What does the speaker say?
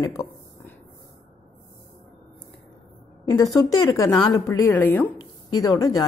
இணைப்போம். இந்த சுற்றி இருக்க 4 புள்ளிகளையும் இதோட ஜாயின்.